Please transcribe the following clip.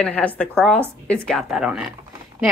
And it has the cross. It's got that on it.